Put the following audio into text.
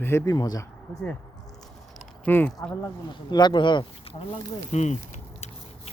Heavy মজা। হুম। Apple লাগবে না? লাগবে, ধরো। আপেল লাগবে। হুম।